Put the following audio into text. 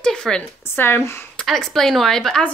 Different. So I'll explain why, but as